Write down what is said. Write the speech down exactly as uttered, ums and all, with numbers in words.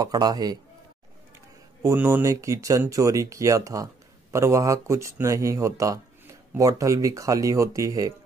पकड़ा है। उन्होंने किचन चोरी किया था, पर वहाँ कुछ नहीं होता। बॉटल भी खाली होती है।